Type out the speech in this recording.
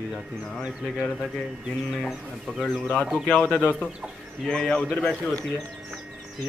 जाती ना, इसलिए कह रहा था कि दिन में पकड़ लूँ। रात को क्या होता है दोस्तों, ये या उधर बैठी होती है।